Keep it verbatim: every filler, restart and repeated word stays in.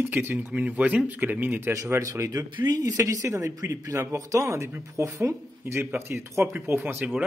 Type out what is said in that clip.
Qui était une commune voisine, puisque la mine était à cheval sur les deux puits. Il s'agissait d'un des puits les plus importants, un des plus profonds. Il faisait partie des trois plus profonds à ce niveau-là.